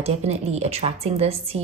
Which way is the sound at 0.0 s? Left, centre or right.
Right.